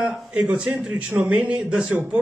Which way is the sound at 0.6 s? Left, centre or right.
Centre.